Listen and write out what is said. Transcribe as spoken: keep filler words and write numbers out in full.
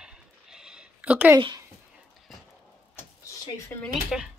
Oké. Zeven minuten.